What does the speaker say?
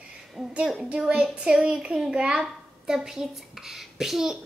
Do it till you can grab the pizza.